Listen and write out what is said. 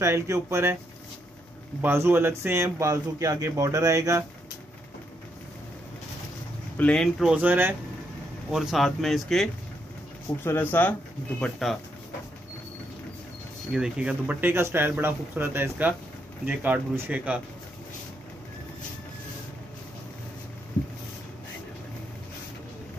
Style के ऊपर है। बाजू अलग से हैं, बाजू के आगे बॉर्डर आएगा, प्लेन ट्राउजर है और साथ में इसके खूबसूरत सा दुपट्टा। ये देखिएगा दुपट्टे का स्टाइल बड़ा खूबसूरत है इसका, ये कार्ड ब्रूशे का।